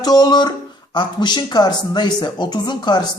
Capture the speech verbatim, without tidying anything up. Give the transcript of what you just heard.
Olur. altmışın karşısında ise otuzun karşısında.